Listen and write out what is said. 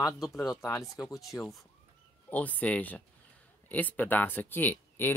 Lado do Pleurothallis que eu cultivo. Ou seja, esse pedaço aqui, ele